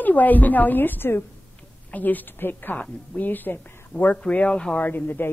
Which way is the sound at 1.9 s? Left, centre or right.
Left.